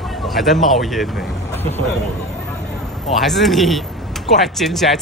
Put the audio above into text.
我还在冒烟呢。哇，还是你过来捡起来。